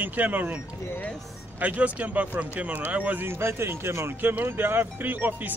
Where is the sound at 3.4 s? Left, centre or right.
Right.